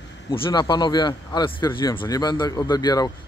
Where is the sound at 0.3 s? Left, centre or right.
Centre.